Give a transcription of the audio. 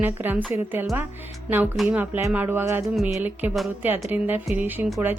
Crumbs ಇರುತ್ತೆ ಅಲ್ವಾ, ನಾವು ಕ್ರೀಮ್ ಅಪ್ಲೈ ಮಾಡುವಾಗ ಅದು ಮೇಲಕ್ಕೆ ಬರುತ್ತೆ. ಅದರಿಂದ ಫಿನಿಶಿಂಗ್ ಕೂಡ.